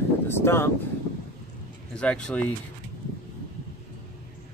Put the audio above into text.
The stump is actually